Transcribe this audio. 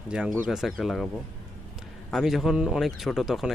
যে আঙ্গুর গাছ একটা লাগাবো। আমি যখন অনেক ছোট তখন।